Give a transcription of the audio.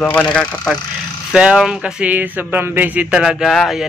Ako nakakapag-film kasi sobrang busy talaga. Ayan.